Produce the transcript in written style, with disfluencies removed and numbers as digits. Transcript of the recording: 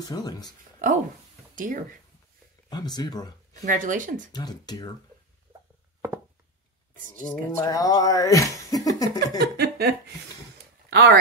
Fillings. Oh, dear. I'm a zebra. Congratulations. Not a deer. This just got My eye. All right.